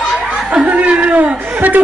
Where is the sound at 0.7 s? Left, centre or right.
Right.